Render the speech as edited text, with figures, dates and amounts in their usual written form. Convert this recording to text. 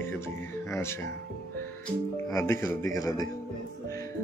रही है। अच्छा हाँ, दिख रहा दिख रहा दिख।